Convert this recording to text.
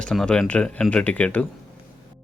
ఇస్తున్నారు entry ticket.